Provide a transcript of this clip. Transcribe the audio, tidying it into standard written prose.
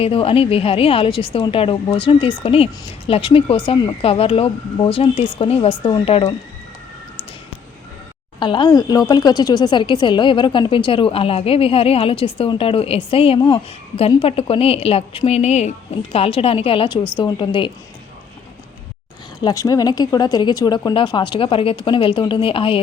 లేదో అని విహారీ ఆలోచిస్తూ ఉంటాడు. భోజనం తీసుకొని లక్ష్మి కోసం కవర్లో భోజనం తీసుకొని వస్తూ ఉంటాడు. అలా లోపలికి వచ్చి చూసేసరికి సెల్లో ఎవరు కనిపించరు. అలాగే విహారీ ఆలోచిస్తూ ఉంటాడు. ఎస్ఐ ఏమో గన్ పట్టుకొని లక్ష్మిని కాల్చడానికి అలా చూస్తూ ఉంటుంది. లక్ష్మి వెనక్కి కూడా తిరిగి చూడకుండా ఫాస్ట్గా పరిగెత్తుకుని వెళ్తూ ఉంటుంది. ఆ.